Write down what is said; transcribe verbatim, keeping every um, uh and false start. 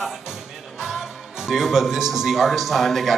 Do, but this is the artist time. They got.